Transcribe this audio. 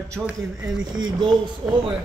Choking and he goes over.